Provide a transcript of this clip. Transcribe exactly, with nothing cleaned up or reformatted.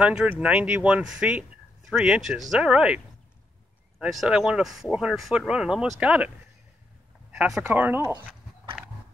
hundred ninety-one feet, three inches. Is that right? I said I wanted a four hundred foot run and almost got it. Half a car in all.